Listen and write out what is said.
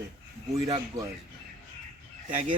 বৈরাগ্য আসবে। ত্যাগের।